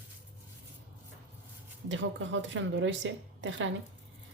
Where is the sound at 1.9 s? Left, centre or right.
Right.